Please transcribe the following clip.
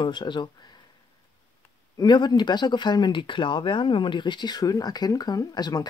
Also mir würden die besser gefallen, wenn die klar wären, wenn man die richtig schön erkennen kann. Also man